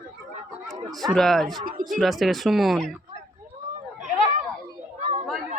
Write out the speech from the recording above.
সুরাজ, সুরাজ থেকে সুমন।